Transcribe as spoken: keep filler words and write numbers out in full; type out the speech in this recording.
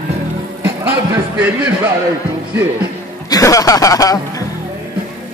I'm just kidding. It's about April. Shit.